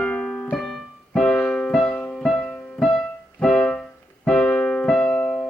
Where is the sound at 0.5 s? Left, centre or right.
Centre.